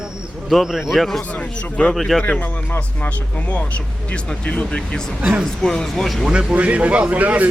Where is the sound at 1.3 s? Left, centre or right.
Left.